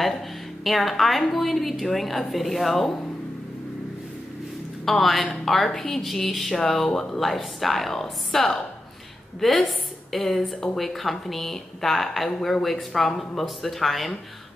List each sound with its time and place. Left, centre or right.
0.7 s a woman's voice: centre
4.8 s a woman's voice: centre
12.3 s a woman's voice: centre